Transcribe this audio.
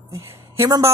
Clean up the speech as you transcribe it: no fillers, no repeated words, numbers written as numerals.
He remember.